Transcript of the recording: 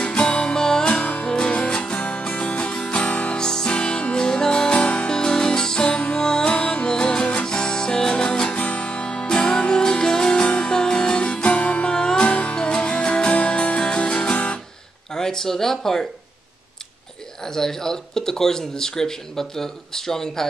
For my head. I've seen it all through someone else, and another girl back for my head. Alright, so that part, as I'll put the chords in the description, but the strumming pattern.